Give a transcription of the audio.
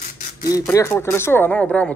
И приехало колесо, оно в раму.